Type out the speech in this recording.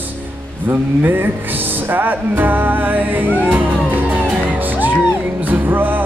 The mix at night. She dreams of.